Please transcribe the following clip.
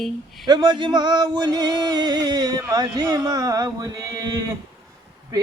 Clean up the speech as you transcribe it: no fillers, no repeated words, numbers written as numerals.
ए माझी माऊली, माझी माऊली.